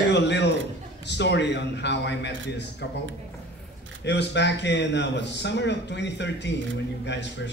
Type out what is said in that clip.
You a little story on how I met this couple. It was back in summer of 2013 when you guys first